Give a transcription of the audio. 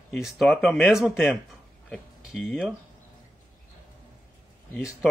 E stop ao mesmo tempo. Aqui, ó. E stop.